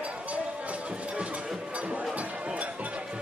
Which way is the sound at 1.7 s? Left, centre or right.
Right.